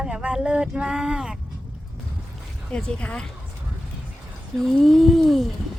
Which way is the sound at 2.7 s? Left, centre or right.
Centre.